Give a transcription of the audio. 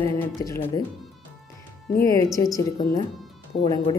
എടുത്തിട്ടുള്ളത്. ഇനി വേവിച്ച് വെച്ചിരിക്കുന്ന പൂളം കൂടി.